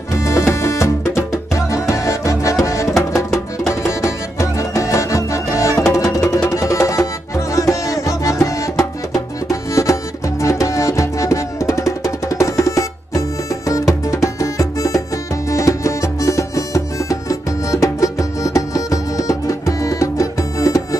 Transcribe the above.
(no speech)